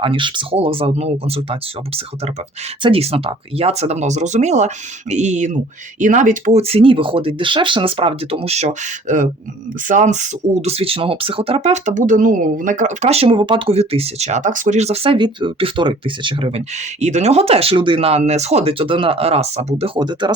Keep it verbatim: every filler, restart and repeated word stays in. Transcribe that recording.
Аніж психолог за одну консультацію або психотерапевт. Це дійсно так. Я це давно зрозуміла, і, ну, і навіть по ціні виходить дешевше, насправді, тому що е, сеанс у досвідченого психотерапевта буде, ну, в, найкра... в кращому випадку від тисячі, а так, скоріш за все, від півтори тисячі гривень. І до нього теж людина не сходить один раз, а буде ходити.